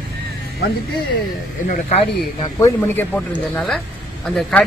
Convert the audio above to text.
வந்துட்டு என்னோட காடி நான் கோயில் மணிக்கே போட்டிருந்ததுனால அந்த காடி.